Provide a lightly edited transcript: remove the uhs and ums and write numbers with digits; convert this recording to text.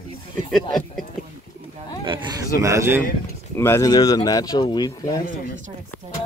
Imagine there's a natural weed plant.